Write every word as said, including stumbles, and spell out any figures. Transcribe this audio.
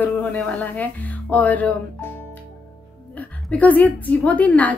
ज़रूर होने वाला है। और because ये बहुत ही।